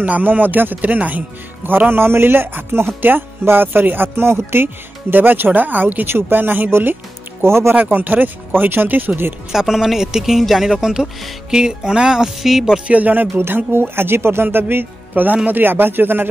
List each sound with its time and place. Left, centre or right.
0.0 s speech: right
1.9 s speech: right
6.0 s speech: right
7.4 s speech: right
7.7 s speech: right
9.5 s speech: centre
12.8 s speech: right
13.7 s speech: right
15.2 s speech: right